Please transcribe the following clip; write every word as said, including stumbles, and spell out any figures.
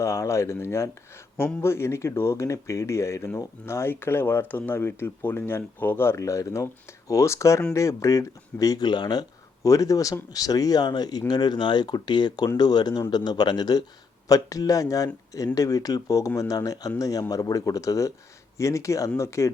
ആളായിരുന്നു ഞാൻ. മുമ്പ് എനിക്ക് ഡോഗിനെ പേടിയായിരുന്നു. നായ്ക്കളെ വളർത്തുന്ന വീട്ടിൽ പോലും ഞാൻ പോകാറില്ലായിരുന്നു. ഓസ്കാറിന്റെ ബ്രീഡ് ബീഗിളാണ്. ഒരു ദിവസം ശ്രീയാണ് ഇങ്ങനൊരു നായക്കുട്ടിയെ കൊണ്ടുവരുന്നുണ്ടെന്ന് പറഞ്ഞത്. പറ്റില്ല, ഞാൻ എന്റെ വീട്ടിൽ പോകുമെന്നാണ് അന്ന് ഞാൻ മറുപടി കൊടുത്തത്. എനിക്ക് അന്നൊക്കെ.